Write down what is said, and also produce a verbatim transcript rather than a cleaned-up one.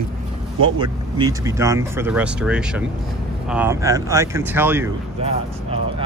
What would need to be done for the restoration. Um, and I can tell you that uh,